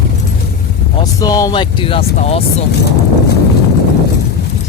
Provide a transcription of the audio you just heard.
অসম একটি রাস্তা, অসম।